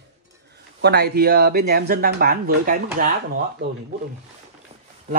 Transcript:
Con này thì bên nhà em Dân đang bán với cái mức giá của nó, đâu nhỉ, bút đâu nhỉ? Là